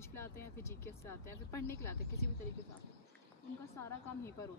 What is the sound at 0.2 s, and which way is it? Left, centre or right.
Speech, centre.